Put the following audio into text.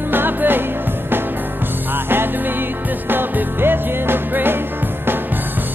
My face. I had to meet this lovely vision of grace.